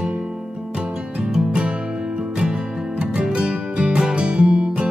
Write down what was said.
(no speech)